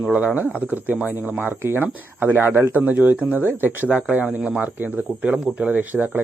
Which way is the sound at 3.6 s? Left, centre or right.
Right.